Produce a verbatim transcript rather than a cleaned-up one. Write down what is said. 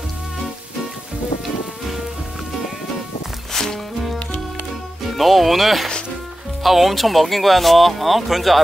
너 오늘 밥 엄청 먹인 거야 너. 어? 그런 줄 알아?